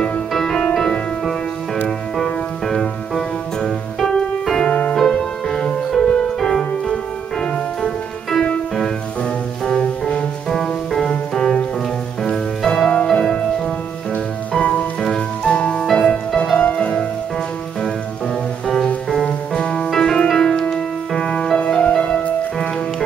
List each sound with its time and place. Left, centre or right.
0.3 s music: centre
2.1 s music: centre
4.6 s music: left
4.9 s music: centre
9.7 s music: centre
10.5 s music: centre
11.1 s music: centre
19.2 s music: centre